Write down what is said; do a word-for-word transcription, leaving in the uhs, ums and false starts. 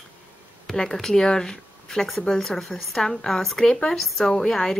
like a clear flexible sort of a stamp uh, scraper. So yeah, I